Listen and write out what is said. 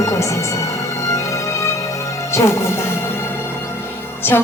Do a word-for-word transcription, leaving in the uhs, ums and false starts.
그곳에서 조그만.